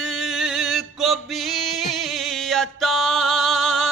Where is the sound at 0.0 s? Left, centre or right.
Centre.